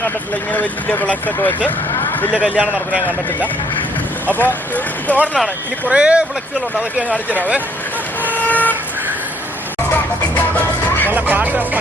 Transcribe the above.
കണ്ടിട്ടില്ല ഇങ്ങനെ വലിയ ഫ്ലെക്സൊക്കെ വെച്ച് വലിയ കല്യാണം നടത്തുന്ന ഞാൻ കണ്ടിട്ടില്ല. അപ്പോൾ ഇത് ഓർഡറാണ്. ഇനി കുറേ ഫ്ലെക്സുകളുണ്ട്, അതൊക്കെ ഞാൻ കാണിച്ചു തരാവേ. നല്ല പാട്ട്.